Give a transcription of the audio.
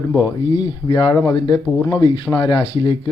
വരുമ്പോൾ ഈ വ്യാഴം അതിന്റെ പൂർണ്ണ വീക്ഷണ രാശിയിലേക്ക്